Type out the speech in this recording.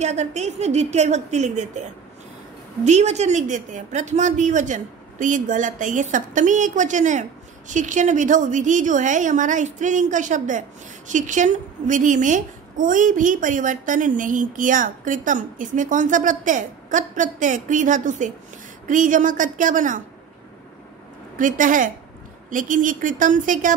क्या करते हैं, इसमें द्वितीय विभक्ति लिख देते हैं, द्विवचन लिख देते हैं, प्रथमा द्विवचन, तो ये गलत है, ये सप्तमी एक वचन है। शिक्षण विधौ, विधि जो है ये हमारा स्त्रीलिंग का शब्द है। शिक्षण विधि में कोई भी परिवर्तन नहीं किया। कृतम, इसमें कौन सा प्रत्यय? कत प्रत्यय, क्री धातु से, क्री जमा कत क्या बना? कृत है। लेकिन ये कृतम से क्या